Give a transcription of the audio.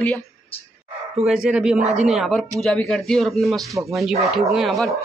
लिया। तो वैसे अभी अम्मा जी ने यहाँ पर पूजा भी कर दी और अपने मस्त भगवान जी बैठे हुए हैं यहाँ पर।